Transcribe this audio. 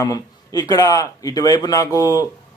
ఇక్కడ ఇటువైపు నాకు.